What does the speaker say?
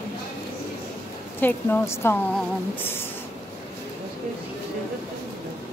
Teknostand.